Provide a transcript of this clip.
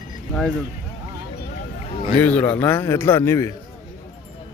నీవి చూడాలనా? ఎట్లా నీవి?